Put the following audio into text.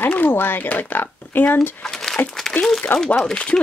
I don't know why I get like that. And I think, oh wow, there's two.